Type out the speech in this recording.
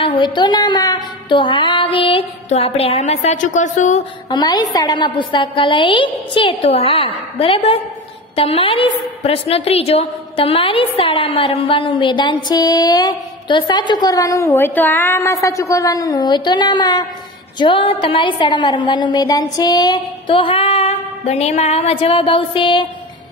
હોય તો નામાં. તો હા આવે, તો આપણે આમાં સાચું કરશું. અમારી શાળામાં પુસ્તકાલય છે, તો હા, બરાબર. તમારી પ્રશ્ન ત્રીજો, તમારી શાળામાં રમવાનું મેદાન છે? તો સાચું કરવાનું, હોય તો આમાં સાચું કરવાનું, હોય તો નામાં. જો તમારી શાળામાં રમવાનું મેદાન છે તો હા, બંનેમાં આમાં જવાબ આવશે.